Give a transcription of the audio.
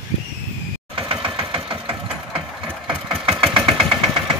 (no speech)